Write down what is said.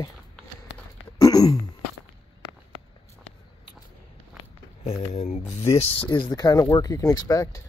And this is the kind of work you can expect.